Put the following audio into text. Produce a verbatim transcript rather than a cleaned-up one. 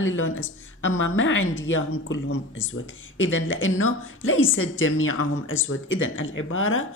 اللون أسود، أما ما عندي إياهم كلهم أسود. إذا لأنه ليست جميعهم أسود، إذا العبارة.